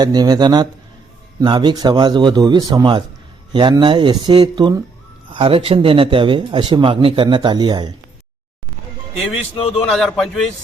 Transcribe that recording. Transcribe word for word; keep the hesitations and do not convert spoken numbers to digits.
या निवेदनात नाभिक समाज व धोबी समाज यांना एस सीतून आरक्षण देण्यात यावे अशी मागणी करण्यात आली आहे. तेवीस नऊ दोन हजार पंचवीस.